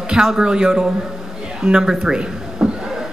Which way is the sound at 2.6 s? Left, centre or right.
Centre.